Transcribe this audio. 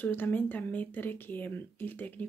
Assolutamente ammettere che il tecnico